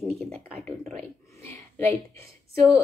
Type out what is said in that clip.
In the cartoon drawing, right? So